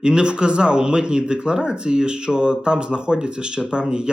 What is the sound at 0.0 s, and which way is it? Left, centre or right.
Speech, right.